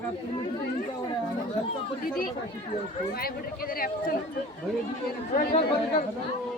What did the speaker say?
पूर्ण किती उंचावर आहे आणि खालचा परिसर बघा किती आहे. भव्य दिव्य हजारो.